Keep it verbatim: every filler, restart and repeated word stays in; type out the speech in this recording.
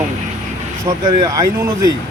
সরকারের আইন অনুযায়ী।